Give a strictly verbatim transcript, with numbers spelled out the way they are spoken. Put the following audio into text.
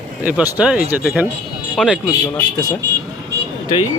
এই পাশটা এই যে দেখেন অনেক লোকজন আসতেছে, এটাই।